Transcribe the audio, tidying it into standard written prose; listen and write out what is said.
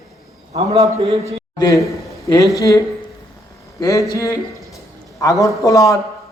আমরা পেয়েছি আগরতলার।